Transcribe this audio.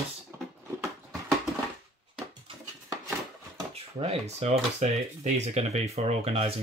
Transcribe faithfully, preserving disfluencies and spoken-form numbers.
Tray. So obviously these are gonna be for organizing.